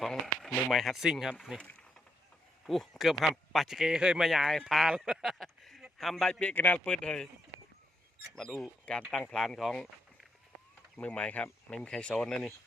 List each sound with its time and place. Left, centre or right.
0.0 s a sound: centre
0.7 s speech: centre
2.6 s speech: centre
4.2 s speech: centre
6.4 s speech: left
8.4 s speech: centre
10.9 s speech: centre
12.3 s speech: centre